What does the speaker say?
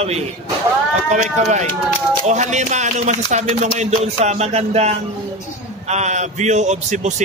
O, kaway-kaway. O Halima, anong masasabi mo ngayon doon sa magandang view of Cebu City?